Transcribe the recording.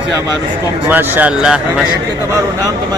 છે અમારું સ્ટોમ. માશાઅલ્લાહ. એટલે તમારું નામ.